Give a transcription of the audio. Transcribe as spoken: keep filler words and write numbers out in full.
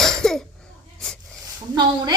No đấy.